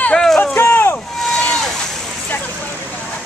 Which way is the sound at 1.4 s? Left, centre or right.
Centre.